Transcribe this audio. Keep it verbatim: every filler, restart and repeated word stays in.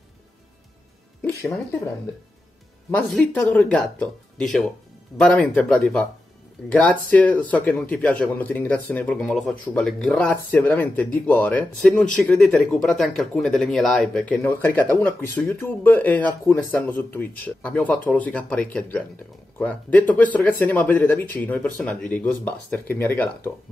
Misci, ma che te prende? Ma slittato il gatto! Dicevo, veramente Bradipa, grazie, so che non ti piace quando ti ringrazio nei vlog, ma lo faccio uguale, grazie veramente di cuore. Se non ci credete, recuperate anche alcune delle mie live, che ne ho caricata una qui su YouTube e alcune stanno su Twitch. Abbiamo fatto rosicare parecchia gente comunque. Eh. Detto questo, ragazzi, andiamo a vedere da vicino i personaggi dei Ghostbuster che mi ha regalato.